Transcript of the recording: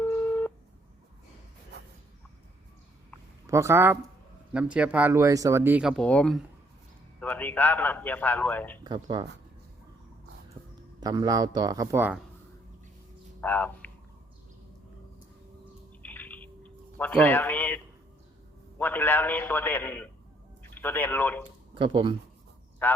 พ่อครับน้ำเชียร์พารวยสวัสดีครับผม สวัสดีครับน้ำเชียร์พารวย ครับพ่อ ตำลาวต่อครับพ่อ ครับ งวดที่แล้วนี้ตัวเด่นหลุด ครับผม